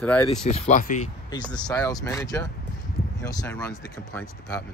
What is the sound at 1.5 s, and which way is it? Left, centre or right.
Speech, centre.